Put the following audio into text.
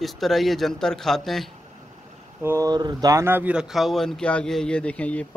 इस तरह ये जंतर खाते हैं और दाना भी रखा हुआ इनके आगे। ये देखें, ये।